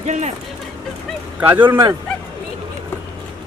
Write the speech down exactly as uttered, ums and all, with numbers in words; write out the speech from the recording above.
Kajol ma'am.